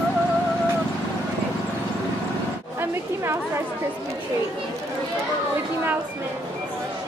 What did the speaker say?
A Mickey Mouse Rice Krispie treat. Mickey Mouse mints.